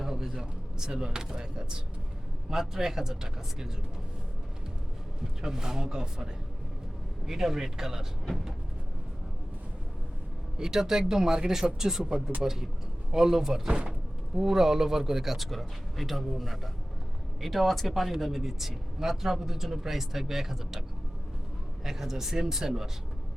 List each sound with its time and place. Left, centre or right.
0.0 s speech: centre
5.4 s speech: centre
7.3 s speech: centre
10.6 s speech: centre
13.7 s speech: right
14.3 s speech: centre
21.8 s speech: centre